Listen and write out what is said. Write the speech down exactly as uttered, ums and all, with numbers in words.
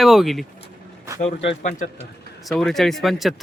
काय भाव गेली? चौवेचाळीस पंच्याहत्तर. चौवेचाळीस पंच्याहत्तर.